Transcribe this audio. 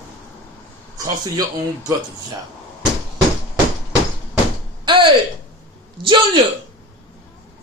Crossing your own brothers out. Hey, Junior!